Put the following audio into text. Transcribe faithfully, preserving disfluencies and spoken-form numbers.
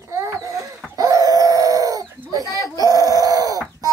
भूत आयो भूत।